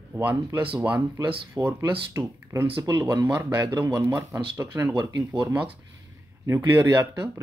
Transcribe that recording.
1 plus 1 plus 4 plus 2. Principle 1 mark, diagram 1 mark, construction and working 4 marks, nuclear reactor.